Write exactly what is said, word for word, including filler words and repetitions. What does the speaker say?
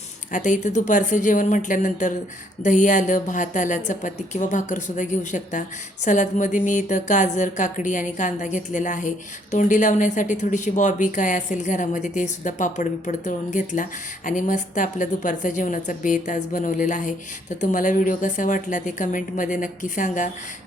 आता इथं दुपारचं जेवण म्हटल्यानंतर दही आलं, भात आला, चपाती किंवा भाकरसुद्धा घेऊ शकता. सलादमध्ये मी इथं गाजर, काकडी आणि कांदा घेतलेला आहे. तोंडी लावण्यासाठी थोडीशी बॉबी काय असेल घरामध्ये ते सुद्धा पापड बिपड तळून घेतला आणि मस्त आपला दुपारचा जेवणाचा बेत आज बनवलेला आहे. तर तुम्हाला व्हिडिओ कसा वाटला ते कमेंटमध्ये नक्की सांगा.